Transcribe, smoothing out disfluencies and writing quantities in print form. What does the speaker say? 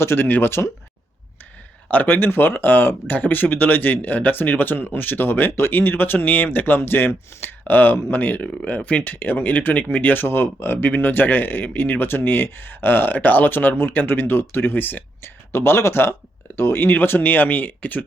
উপাচার্যদের নির্বাচন। আর কয়েকদিন পর ঢাকা বিশ্ববিদ্যালয়ে যে ডাকসু নির্বাচন অনুষ্ঠিত হবে, তো এই নির্বাচন নিয়ে দেখলাম যে মানে প্রিন্ট এবং ইলেকট্রনিক মিডিয়া সহ বিভিন্ন জায়গায় এই নির্বাচন নিয়ে একটা আলোচনার মূল কেন্দ্রবিন্দু তৈরি হয়েছে। তো ভালো কথা। তো এই নির্বাচন নিয়ে আমি কিছু